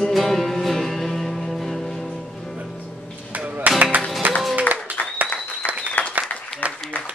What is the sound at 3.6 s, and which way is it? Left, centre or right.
Music, right.